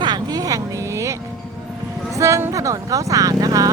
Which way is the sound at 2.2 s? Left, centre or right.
Right.